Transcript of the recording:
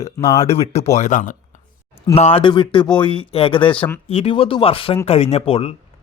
നാട് വിട്ടു പോയതാണ്. നാട് വിട്ടുപോയി ഏകദേശം 20 വർഷം കഴിഞ്ഞപ്പോൾ.